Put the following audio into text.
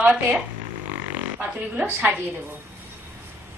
তাওয়াতে পাতুরিগুলো সাজিয়ে দেবো।